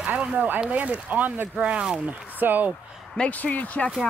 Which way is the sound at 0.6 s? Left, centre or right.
Right.